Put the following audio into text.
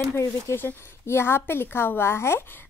Verification यहाँ पे लिखा हुआ है।